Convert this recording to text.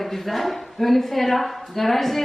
Güzel. Önü ferah. Garaj.